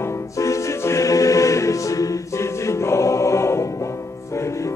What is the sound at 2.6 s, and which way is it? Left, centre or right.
Music, left.